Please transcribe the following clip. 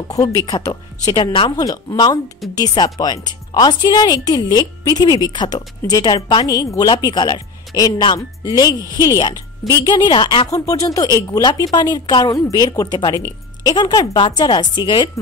খুব বিখ্যাত, সেটার নাম হলো মাউন্ট ডিসঅ্যাপয়েন্ট। অস্ট্রেলিয়ার একটি লেক পৃথিবী বিখ্যাত, যেটার পানি গোলাপি কালার, এর নাম লেক হিলিয়ার। বিজ্ঞানীরা এখন পর্যন্ত এই গোলাপি পানির কারণ বের করতে পারেনি। এখানকার বাচ্চারা সিগারেট,